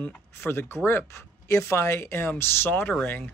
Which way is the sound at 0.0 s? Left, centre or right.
Left.